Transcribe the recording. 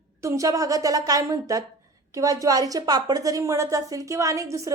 तुमच्या भागात त्याला काय म्हणतात, किंवा ज्वारीचे पापड जरी म्हणत असेल किंवा अनेक दुसरं.